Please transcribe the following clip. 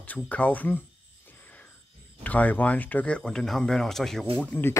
Zukaufen. 3 Weinstöcke und dann haben wir noch solche Ruten, die